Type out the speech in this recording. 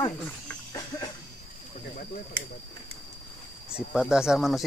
Pakai batu ya, pakai batu. Sifat dasar manusia.